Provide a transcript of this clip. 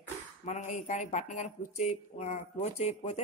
మనం కానీ బటన్ కానీ క్లోజ్ చేయకపోతే.